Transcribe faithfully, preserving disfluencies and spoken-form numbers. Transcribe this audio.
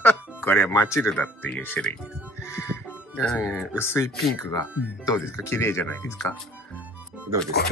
これはマチルダっていう種類です。うん、薄いピンクがどうですか？綺麗じゃないですか？どうですか？